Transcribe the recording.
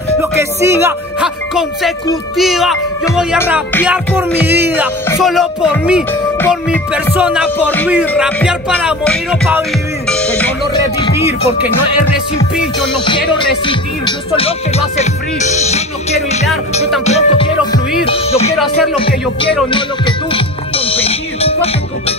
Lo que siga, consecutiva. Yo voy a rapear por mi vida, solo por mí, por mi persona, por Luis. Rapear para morir o para vivir. Que yo no revivir, porque no es resistir. Yo no quiero resistir, yo solo quiero hacer free. Yo no quiero hilar, yo tampoco quiero fluir. Yo quiero hacer lo que yo quiero, no lo que tú. Competir, tú haces competir.